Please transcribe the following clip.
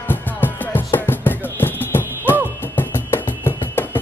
Fat shirt nigga. Woo!